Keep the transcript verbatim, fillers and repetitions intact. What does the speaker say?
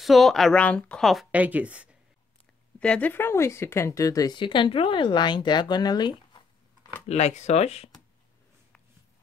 Sew around cuff edges. There are different ways you can do this. You can draw a line diagonally like such.